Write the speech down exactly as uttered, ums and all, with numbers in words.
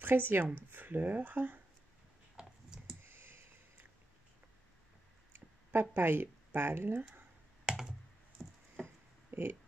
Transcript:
Fraisier en fleurs, papaye pâle et